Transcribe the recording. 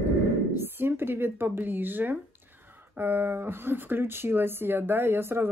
Всем привет поближе. Включилась я, да, я сразу